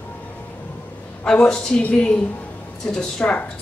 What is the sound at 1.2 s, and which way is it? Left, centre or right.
A woman's voice, centre.